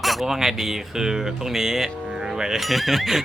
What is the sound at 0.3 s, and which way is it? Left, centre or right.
Speech, centre.